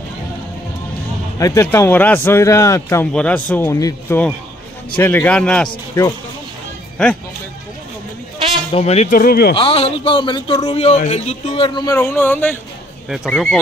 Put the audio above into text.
Ahí está el tamborazo, mira, tamborazo bonito. Échale ganas. Yo, ¿eh? Don Benito Rubio. Ah, saludos para Don Benito Rubio, el youtuber número 1, ¿de dónde? De Torreón.